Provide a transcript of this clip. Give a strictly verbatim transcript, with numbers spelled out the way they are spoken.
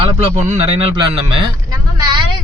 ஆலப்புழா போகணும்னு நிறைய நாள் பிளான் நம்ம. நம்ம மேரேஜ்.